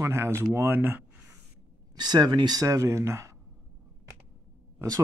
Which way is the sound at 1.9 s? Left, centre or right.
Right.